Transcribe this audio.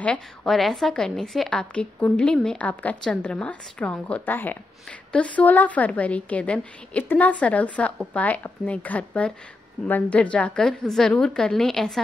है और ऐसा करने से आपकी कुंडली में आपका चंद्रमा स्ट्रांग होता है। तो 16 फरवरी के दिन इतना सरल सा उपाय अपने घर पर मंदिर जाकर ज़रूर कर लें। ऐसा।